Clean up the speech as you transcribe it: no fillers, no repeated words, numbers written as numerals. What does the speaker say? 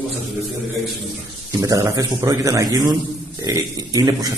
Τα τελευταία 16 μέτρα. Οι μεταγραφές που πρόκειται να γίνουν είναι προς